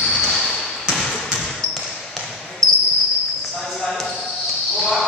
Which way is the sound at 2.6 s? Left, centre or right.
Right.